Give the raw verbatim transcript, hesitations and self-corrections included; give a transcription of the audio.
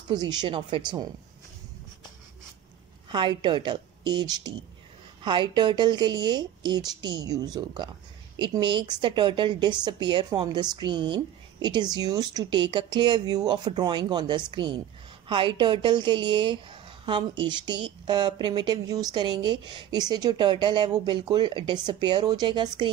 Position of its home. Hide turtle, H T. Hide turtle के लिए H T use होगा। It makes the turtle disappear from the screen. It is used to take a clear view of a drawing on the screen. Hide turtle के लिए हम H T primitive use करेंगे। इससे जो turtle है वो बिल्कुल डिसअपियर हो जाएगा स्क्रीन।